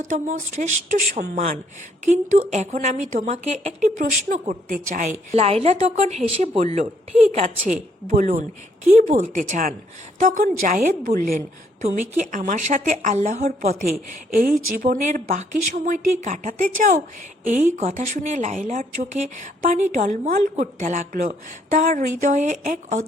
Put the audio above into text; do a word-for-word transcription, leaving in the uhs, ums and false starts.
অন্যতম শ্রেষ্ঠ সম্মান। কিন্তু এখন আমি তোমাকে একটি প্রশ্ন করতে চাই। লাইলা তখন হেসে বলল, ঠিক আছে, বলুন, কি বলতে চান? তখন জায়েদ বললেন, তুমি কি আমার সাথে আল্লাহর পথে এই জীবনের বাকি সময়টি কাটাতে চাও? এই কথা শুনে লাইলার চোখে পানি টলমল করতে লাগলো। তার হৃদয়ে এক।